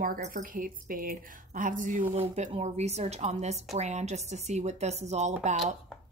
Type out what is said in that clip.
Market for Kate Spade. I'll have to do a little bit more research on this brand just to see what this is all about.